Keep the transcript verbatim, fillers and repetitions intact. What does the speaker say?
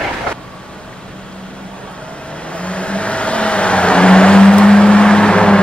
(no speech)